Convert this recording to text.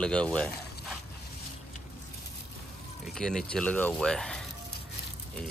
लगा हुआ है, एक ये नीचे लगा हुआ है।